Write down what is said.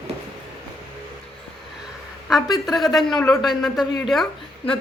അപ്പോൾ ഇത്രയൊക്കെ തന്നെ ഉള്ളൂ കേട്ടോ ഇന്നത്തെ വീഡിയോ. ഇന്നത്തെ.